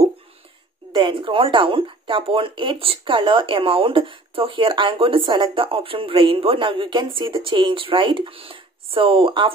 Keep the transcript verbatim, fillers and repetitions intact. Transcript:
Then scroll down, tap on edge color amount. So here I am going to select the option rainbow. Now you can see the change, right? So after